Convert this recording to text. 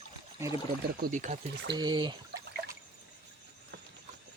मेरे ब्रदर को दिखा फिर से।